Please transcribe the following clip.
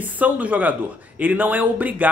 Missão do jogador. Ele não é obrigado.